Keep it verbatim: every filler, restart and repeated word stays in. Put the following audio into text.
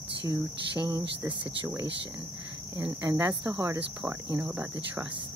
to change the situation. And, and that's the hardest part, you know, about the trust.